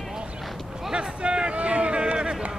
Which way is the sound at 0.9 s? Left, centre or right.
Right.